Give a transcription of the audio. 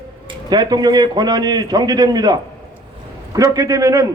대통령의 권한이 정지됩니다. 그렇게 되면은.